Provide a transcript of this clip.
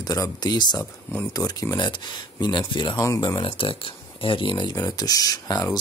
Darab D-sub monitor kimenet, mindenféle hangbemenetek, RJ45-ös hálózat.